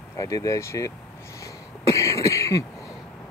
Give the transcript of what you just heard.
I did that shit.